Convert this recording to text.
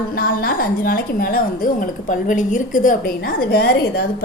4 நாள் 5 நாளைக்கு மேலே வந்து உங்களுக்கு பல்வலி இருக்குது அப்படின்னா அது வேறு ஏதாவது.